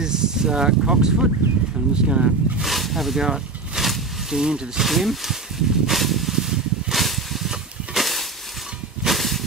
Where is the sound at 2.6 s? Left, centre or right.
Centre.